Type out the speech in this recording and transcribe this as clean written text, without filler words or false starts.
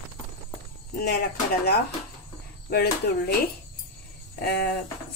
നിലക്കടല, വെളുത്തുള്ളി,